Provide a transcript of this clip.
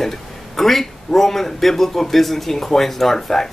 Greek, Roman, Biblical, Byzantine coins and artifacts.